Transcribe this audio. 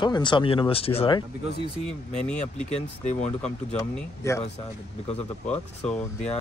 In some universities, right? Because you see many applicants, they want to come to Germany because of the perks. So they are.